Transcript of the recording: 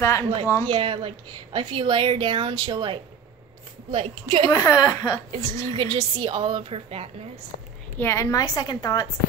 Fat and plump. Yeah, like if you lay her down, she'll like you could just see all of her fatness. Yeah, and my second thoughts.